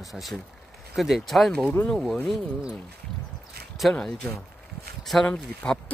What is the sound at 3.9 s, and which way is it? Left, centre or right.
Speech, centre.